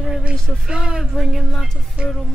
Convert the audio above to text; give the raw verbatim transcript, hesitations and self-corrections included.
Release the flood, bringing lots of fertile.